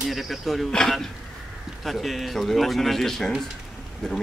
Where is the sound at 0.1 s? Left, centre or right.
Centre.